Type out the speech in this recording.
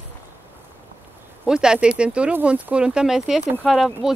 Uztaisīsim tur ugunskuru un tad mēs iesim būs.